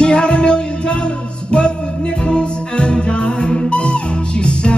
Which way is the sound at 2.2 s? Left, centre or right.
Left.